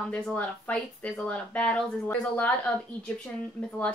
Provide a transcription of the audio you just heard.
There's a lot of fights, there's a lot of battles, there's a lot of Egyptian mythological